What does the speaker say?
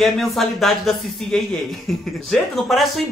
É mensalidade da CCAA. Gente, não parece um